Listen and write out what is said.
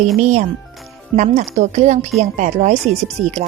รีเมียม น้ำหนักตัวเครื่องเพียง 844 กรัม